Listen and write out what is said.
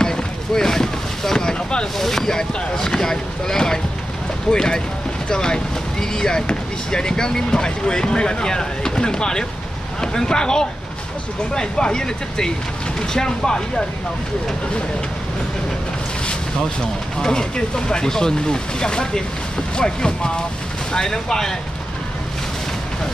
八来、10来、12来、14来、16来、18来、20来、22来、24来，连讲恁来话，你欲共听来，200了，200块。我想讲咱会肉鱼的遮济，有车拢肉鱼啊，恁老师。高雄啊，福顺路。你共确定，我会叫骂哦。来200个。